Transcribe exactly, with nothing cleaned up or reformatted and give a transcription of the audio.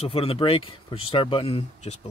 So foot on the brake, push the start button just below.